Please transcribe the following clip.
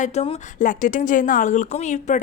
lactating ചെയ്യുന്ന ആളുകൾക്കും ഈ